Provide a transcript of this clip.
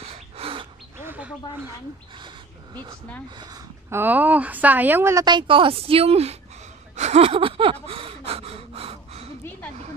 Oh, pababa niyan. Beach na. Oh, sayang wala tayong costume. Dapat pala sinabi ko rin. Hindi na, hindi ko.